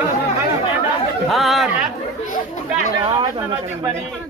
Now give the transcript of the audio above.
हाँ।